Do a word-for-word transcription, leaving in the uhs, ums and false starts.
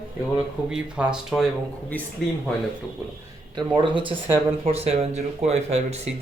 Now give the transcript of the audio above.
এগুলো খুবই ফাস্ট হয় এবং খুবই স্লিম হয় ল্যাপটপগুলো। এটার মডেল হচ্ছে seven four seven zero, Core i ফাইভের সিক্স।